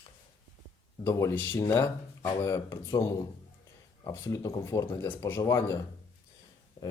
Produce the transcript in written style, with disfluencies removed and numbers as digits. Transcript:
Доволі щільне, але при цьому абсолютно комфортне для споживання.